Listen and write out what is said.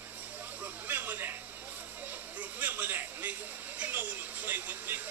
Remember that. Remember that, nigga. You know who to play with, nigga.